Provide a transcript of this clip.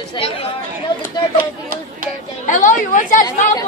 No, the third game. We lose the third game. Hello, what's that smile for?